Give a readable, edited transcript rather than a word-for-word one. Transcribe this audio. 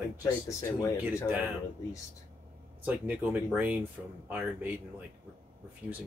And play it the same way every time, down. Or at least. It's like Nicko McBrain from Iron Maiden, like refusing.